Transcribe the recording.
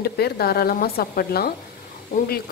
2 பேர் தாராளமாக சாப்பிடலாம். உங்களுக்கு.